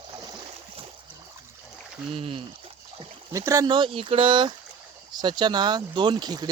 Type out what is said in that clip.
मित्रांनो, इकडं सचाना दोन खेकडे.